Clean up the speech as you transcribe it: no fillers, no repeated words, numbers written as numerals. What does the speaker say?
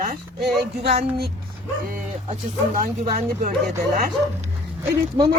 Güvenlik açısından güvenli bölgedeler. Evet, mama.